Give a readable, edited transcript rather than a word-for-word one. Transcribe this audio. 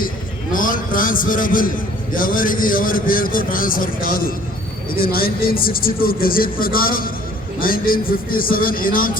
Non transferable, ఎవరికి ఎవరి పేరుతో ట్రాన్స్ఫర్ కాదు. ఇది 1962 గెజెట్ ప్రకారం, 1957 ఇనాం.